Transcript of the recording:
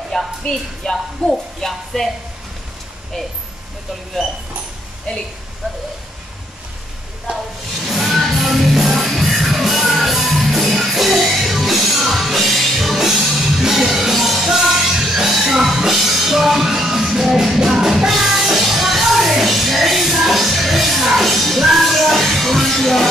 Ja vi ja hu ja se. Ei, nyt oli myöhässä. Eli 2, 3, 4,